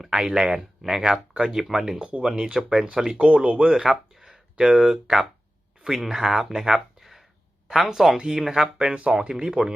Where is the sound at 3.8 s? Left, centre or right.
Centre.